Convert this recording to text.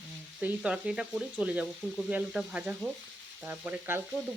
তো এই তরকারিটা করে চলে যাব। ফুলকপি আলুটা ভাজা হোক, তারপরে কালকেও।